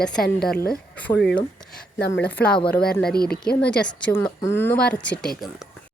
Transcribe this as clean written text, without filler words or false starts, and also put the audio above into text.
സെൻറ്ററിൽ ഫുള്ളും നമ്മൾ ഫ്ലവർ വരുന്ന രീതിക്ക് ഒന്ന് ജസ്റ്റ് ഒന്ന് വരച്ചിട്ടേക്കുന്നത്.